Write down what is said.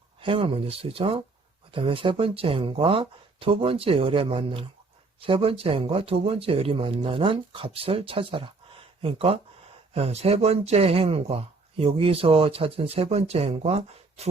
행을 먼저 쓰죠. 그 다음에 세 번째 행과 두 번째 열에 만나는 거. 세 번째 행과 두 번째 열이 만나는 값을 찾아라. 그러니까 세 번째 행과 여기서 찾은 세 번째 행과 두